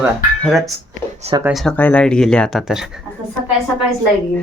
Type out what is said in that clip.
खरंच सकाळी सकाळी लाईट गेली आता तर. आता सकाळी सकाळीच लाईट गेली.